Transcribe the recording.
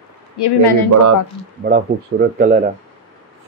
ये भी मैंने बड़ा बड़ा खूबसूरत कलर है।